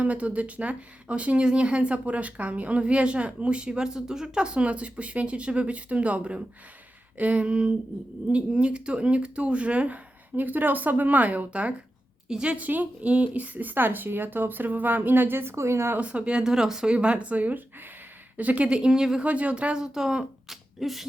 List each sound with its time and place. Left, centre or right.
0.0 s a woman's voice: right
10.3 s speech: right
12.3 s speech: right
12.5 s speech: right
16.0 s a woman's voice: right
16.4 s speech: centre
16.8 s a woman's voice: right
18.7 s speech: right
19.2 s a woman's voice: right
19.7 s speech: centre
20.5 s speech: centre